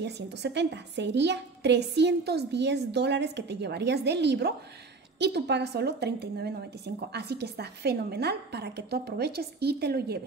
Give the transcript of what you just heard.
170, sería $310 que te llevarías del libro y tú pagas solo $39.95. Así que está fenomenal para que tú aproveches y te lo lleves.